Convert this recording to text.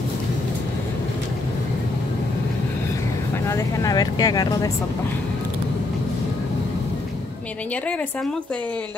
Bueno, dejen a ver qué agarro de sopa. Miren, ya regresamos de la